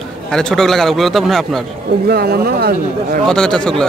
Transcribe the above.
আরে ছোটগুলো কার? ওগুলো তো মনে হয় আপনার। ওগুলো আমার না। কত করে চাচ্ছে ওগুলো?